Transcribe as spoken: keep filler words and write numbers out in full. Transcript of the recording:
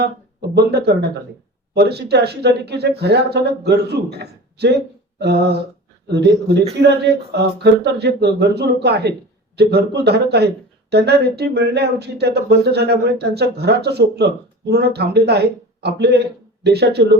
बंद करण्यात आले. परिस्थिती अशी झाली की जे खऱ्या अर्थानं गरजू, जे अं, रे- रेतीला जे खर तर जे गरजू लोक आहेत, जे घरकुल धारक आहेत, त्यांना रेती मिळण्याऐवजी ते आता बंद झाल्यामुळे त्यांचं घराचं स्वप्न पूर्ण थांबलेलं आहे. आपले देशाचे लोक.